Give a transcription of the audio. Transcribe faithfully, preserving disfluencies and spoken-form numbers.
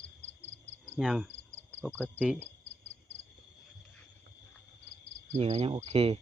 ยัง ปกติ เหยื่อยังโอเค